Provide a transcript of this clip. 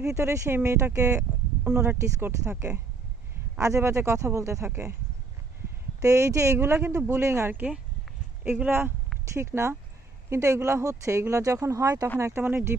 ভিতরে সেই মেয়েটাকে অন্যরা টিজ করতে থাকে, আজে বাজে কথা বলতে থাকে। তো এই যে এগুলা কিন্তু বুলিং আর কি, এগুলা ঠিক না, কিন্তু এগুলা হচ্ছে। এগুলা যখন হয় তখন একটা মানে।